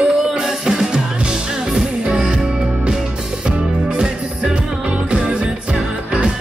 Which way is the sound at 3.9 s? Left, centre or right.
Right.